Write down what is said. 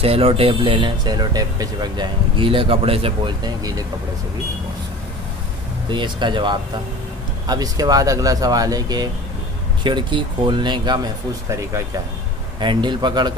Cello tape ले लें, cello tape पे चिपक जाएंगे। गीले कपड़े से पोंछते हैं, गीले कपड़े से भी पोंछ सकते हैं। तो ये इसका जवाब था। अब इसके बाद अगला सवाल है कि खिड़की खोलने का महफूज तरीका क्या है? हैंडल पकड़।